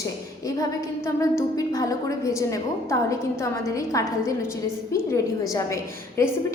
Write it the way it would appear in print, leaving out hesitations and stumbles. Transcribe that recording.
এইভাবে কিন্তু আমরা দু পিঠ ভালো করে ভেজে নেব, তাহলে কিন্তু আমাদের এই কাঁঠাল দিয়ে লুচি রেসিপি রেডি হয়ে যাবে। রেসিপিটি।